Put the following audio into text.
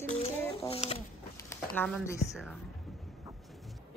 찜질방. 라면도 있어요.